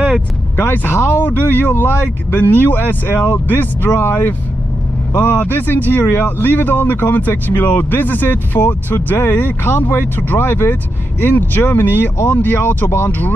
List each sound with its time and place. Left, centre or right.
0.6 s speech: left